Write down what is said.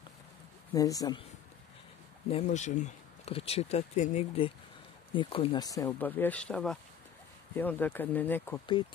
Ne znam, ne možemo pročitati nigdje, niko nas ne obavještava. I onda kad me neko pita,